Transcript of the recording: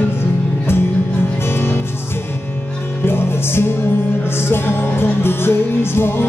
She said, you're the singer with a song from the days long.